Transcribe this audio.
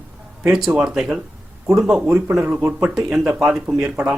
பேச்சுவார்த்தைகள் குடும்ப உறுப்பினர்களுக்கு உட்பட்டு எந்த பாதிப்பும் ஏற்படாமல்.